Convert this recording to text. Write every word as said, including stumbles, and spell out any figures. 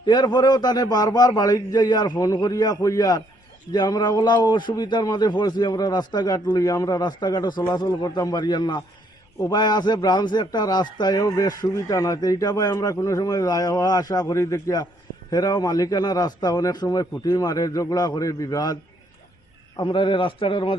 এরপরেও তানে বারবার বাড়িত যাই আর ফোন করিয়া কইয়ার যে আমরা ওলা অসুবিধার মাঝে পড়ছি, আমরা রাস্তাঘাট লইয়া আমরা রাস্তাঘাটে চলাচল করতাম পারিয়ার না। উপায় আছে ব্রাঞ্চে একটা রাস্তা, এও বেশ সুবিধা না, তো এইটা ভাই আমরা কোনো সময় যাওয়া আসা করি দেখিয়া হেরাও মালিকানা রাস্তা অনেক সময় খুঁটি মারে, ঝগড়া করে, বিবাদ। আমরা এই রাস্তাটার মাঝে।